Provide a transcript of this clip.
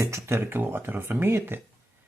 4 кВт, розумієте?